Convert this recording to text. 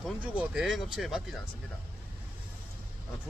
돈 주고 대행업체에 맡기지 않습니다.